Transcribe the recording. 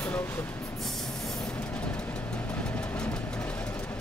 Te lopen.